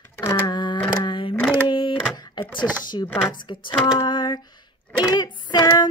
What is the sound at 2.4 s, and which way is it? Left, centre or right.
Chopping, left.